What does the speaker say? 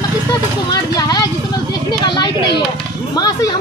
इस तरह से इसको मार दिया है जिसको देखने का लायक नहीं है। माँ से।